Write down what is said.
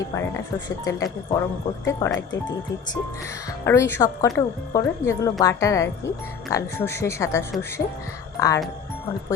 পারে না। সর্ষের তেলটাকে গরম করতে কড়াইতে দিয়ে দিচ্ছি। আর ওই সবকটা উপকরণ যেগুলো বাটার আর কি, কালো সর্ষে, সাদা সর্ষে আর অল্প।